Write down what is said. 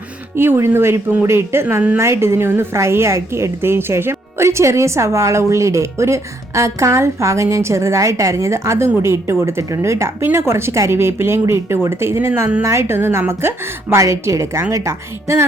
ഈ ഉഴുന്നുപരിപ്പും കൂടി ഇട്ട് നന്നായിട്ട് ഇതിനെ ഒന്ന് ഫ്രൈ ആക്കി എടുത്തതിന് ശേഷം ഒരു ചെറിയ സവാള ഉള്ളിയുടെ ഒരു കാൽ ഭാഗം ഞാൻ ചെറുതായിട്ട് അരിഞ്ഞത് അതും കൂടി ഇട്ട് കൊടുത്തിട്ടുണ്ട് കേട്ടോ. പിന്നെ കുറച്ച് കരിവേപ്പിലയും കൂടി ഇട്ട് കൊടുത്ത് ഇതിനെ നന്നായിട്ടൊന്ന് നമുക്ക് വഴറ്റിയെടുക്കാം കേട്ടോ. ഇത്.